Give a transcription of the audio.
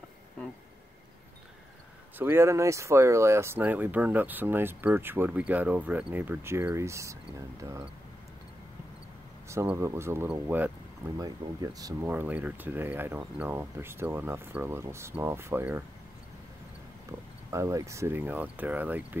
So we had a nice fire last night. We burned up some nice birchwood we got over at neighbor Jerry's, and some of it was a little wet. We might go get some more later today. I don't know. There's still enough for a little small fire. But I like sitting out there. I like being